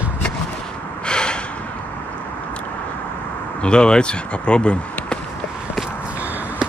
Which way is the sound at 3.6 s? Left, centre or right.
Centre.